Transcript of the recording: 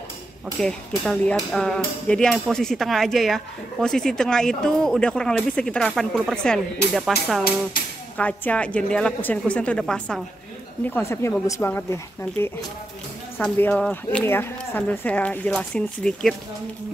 Oke, kita lihat. Jadi yang posisi tengah aja ya. Posisi tengah itu udah kurang lebih sekitar 80%. Udah pasang kaca, jendela, kusen-kusen tuh udah pasang. Ini konsepnya bagus banget deh. Nanti sambil ini ya, sambil saya jelasin sedikit.